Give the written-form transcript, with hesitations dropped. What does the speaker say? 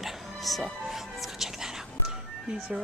So let's go check that out. These are